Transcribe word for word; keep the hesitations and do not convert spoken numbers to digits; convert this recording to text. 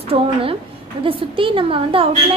Stone. இதை சுற்றி நம்ம வந்து அவுட்லைன்.